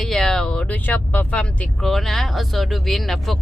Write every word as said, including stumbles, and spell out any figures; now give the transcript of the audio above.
Ja, og du köper femtio kronor och så du vinner.